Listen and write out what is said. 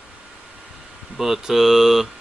But